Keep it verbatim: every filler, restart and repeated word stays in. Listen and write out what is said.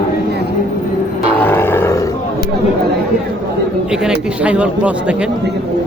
এখানে একটি শাহিওয়াল ক্রস দেখেন।